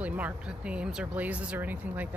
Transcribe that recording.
Marked with names or blazes or anything like that.